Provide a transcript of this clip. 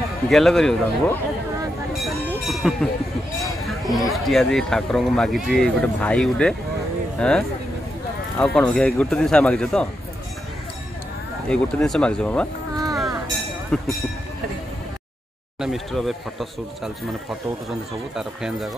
ଗେଲ କରିବ ତାଙ୍କୁ। ମିଷ୍ଟି ଆଜି ଠାକୁରଙ୍କୁ ମାଗିଛି ଗୋଟେ ଭାଇ ଗୋଟେ। ଆଉ କ'ଣ ଗୋଟେ ଜିନିଷ ମାଗିଛ ତ? ଏଇ ଗୋଟେ ଜିନିଷ ମାଗିଛ ମାମା? ମିଷ୍ଟର ଏବେ ଫଟୋ ସୁଟ୍ ଚାଲିଛି, ମାନେ ଫଟୋ ଉଠୁଛନ୍ତି ସବୁ ତାର ଫ୍ୟାନ୍ ଯାକ।